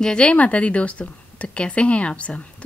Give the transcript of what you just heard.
जय जय माता दी दोस्तों। तो कैसे हैं आप सब? तो